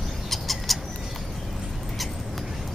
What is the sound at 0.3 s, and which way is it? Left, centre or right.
Bird, centre.